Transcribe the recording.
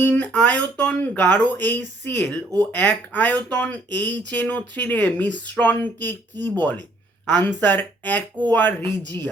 3 আয়তন গাঢ় HCl ও 1 আয়তন HNO3 এর মিশ্রণকে কি বলে? Answer aqua Regia.